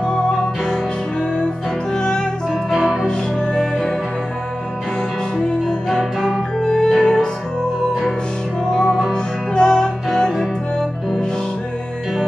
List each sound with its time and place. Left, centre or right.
0.0 s music: centre
2.0 s music: centre
2.7 s music: centre
3.1 s music: centre
5.7 s music: centre
8.8 s music: centre
9.1 s music: centre